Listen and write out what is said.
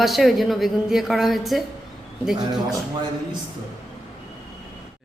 ওই জন্য বেগুন দিয়ে করা হয়েছে। দেখি কি করে। অসময়ে রিলিজ তো।